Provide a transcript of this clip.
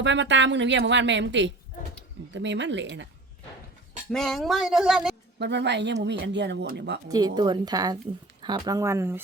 ไปมาตามมึงนะเวียมาบ้านแม่มึงติ ก็แม่มันแหละน่ะ แมงไม่นะเพื่อนนี่ มันไว้ยังบ่มีอันเดียวนะบ่เนี่ยบ่ จีตวนทาหับรางวัล